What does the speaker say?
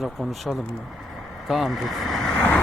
Konuşalım mı? Tamam dedi.